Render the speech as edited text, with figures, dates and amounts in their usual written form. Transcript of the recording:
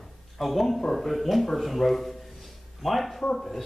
One person wrote, "My purpose